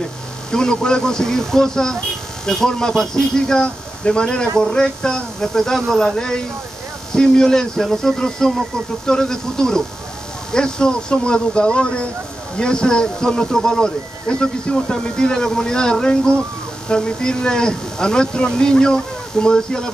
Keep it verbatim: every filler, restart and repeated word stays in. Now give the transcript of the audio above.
Que uno puede conseguir cosas de forma pacífica, de manera correcta, respetando la ley, sin violencia. Nosotros somos constructores de futuro. Eso somos educadores y esos son nuestros valores. Eso quisimos transmitirle a la comunidad de Rengo, transmitirle a nuestros niños, como decía la